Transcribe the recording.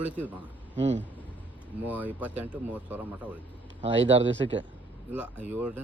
ಉಳಿತೀವಿ ಬಣ. 28-30 ಸಾವಿರ ಮಟ್ಟ ಉಳಿತೀವಿ. 5-6 ದಿವಸಕ್ಕೆ? ಇಲ್ಲ, 7.